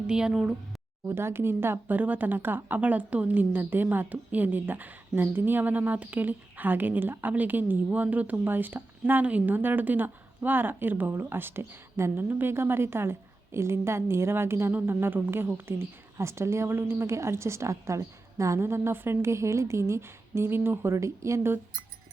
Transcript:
ಇದ್ದೀಯ ನೋಡು. ಹೋದಾಗಿನಿಂದ ಬರುವ ತನಕ ಅವಳದ್ದು ನಿನ್ನದೇ ಮಾತು ಎಂದಿದ್ದ. ನಂದಿನಿ ಅವನ ಮಾತು ಕೇಳಿ, ಹಾಗೇನಿಲ್ಲ, ಅವಳಿಗೆ ನೀವು ಅಂದರೂ ತುಂಬ ಇಷ್ಟ. ನಾನು ಇನ್ನೊಂದೆರಡು ದಿನ, ವಾರ ಇರುವವಳು ಅಷ್ಟೇ. ನನ್ನನ್ನು ಬೇಗ ಮರೀತಾಳೆ. ಇಲ್ಲಿಂದ ನೇರವಾಗಿ ನಾನು ನನ್ನ ರೂಮ್ಗೆ ಹೋಗ್ತೀನಿ. ಅಷ್ಟರಲ್ಲಿ ಅವಳು ನಿಮಗೆ ಅಡ್ಜಸ್ಟ್ ಆಗ್ತಾಳೆ. ನಾನು ನನ್ನ ಫ್ರೆಂಡ್ಗೆ ಹೇಳಿದ್ದೀನಿ, ನೀವಿನ್ನು ಹೊರಡಿ ಎಂದು.